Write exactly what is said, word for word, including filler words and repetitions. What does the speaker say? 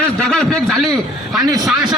दगडफेक झाली आणि सहाशे.